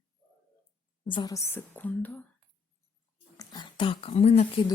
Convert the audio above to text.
Зараз, секунду. Так, ми накидуємо.